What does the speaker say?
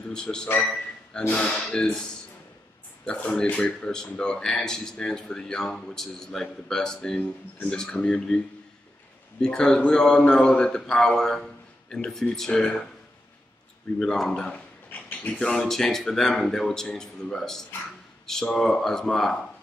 Introduce herself. Edna is definitely a great person, though, and she stands for the young, which is like the best thing in this community. Because we all know that the power in the future, we rely on them. We can only change for them, and they will change for the rest. So, Asma.